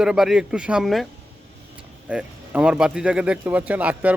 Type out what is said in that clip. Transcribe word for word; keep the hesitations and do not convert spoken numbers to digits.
বাড়ি একটু সামনে, আমার বাতিজাকে দেখতে পাচ্ছেন আক্তার।